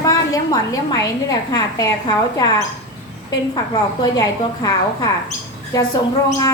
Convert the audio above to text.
บ้านเลี้ยงหม่อนเลี้ยงไหมนี่แหละค่ะ แต่เขาจะ เป็นผักหลอกตัวใหญ่ตัวขาวค่ะ จะส่งโรงงาน